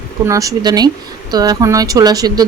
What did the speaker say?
কোনো অসুবিধা নেই। তো এখন ওই ছোলা সেদ্ধ।